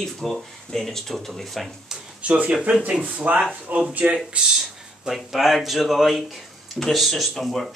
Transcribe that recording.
We've got, then it's totally fine. So if you're printing flat objects like bags or the like, this system works.